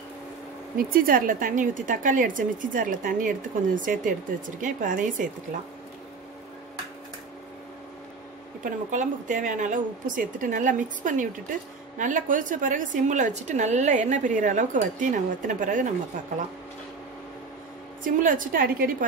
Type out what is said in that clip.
Mixie ஜாரில் தண்ணி ஊற்றி தக்காளி அடித்த மிக்சி ஜாரில் தண்ணி எடுத்து கொஞ்சம் சேர்த்து எடுத்து வச்சுருக்கேன். இப்போ அதையும் சேர்த்துக்கலாம். இப்போ நம்ம குழம்புக்கு தேவையான அளவு உப்பு சேர்த்துட்டு நல்லா மிக்ஸ் பண்ணி விட்டுட்டு நல்லா கொதித்த பிறகு சிம்மில் வச்சுட்டு நல்லா எண்ணெய் பிரிகிற அளவுக்கு வற்றி நம்ம வற்றின பிறகு நம்ம பார்க்கலாம். சிம்மில் வச்சுட்டு அடிக்கடி.